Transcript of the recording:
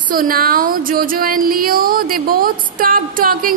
So now Jojo and Leo, they both stopped talking.